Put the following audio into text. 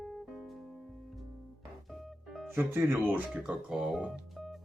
4 ложки какао.